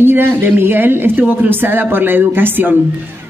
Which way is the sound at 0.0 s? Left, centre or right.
Right.